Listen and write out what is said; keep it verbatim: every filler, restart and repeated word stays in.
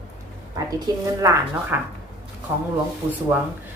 ปฏิทินเงินล้านเนาะค่ะ ของหลวงปู่สวง